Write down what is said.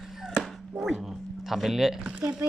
ทำไปเรื่อย เก็บไป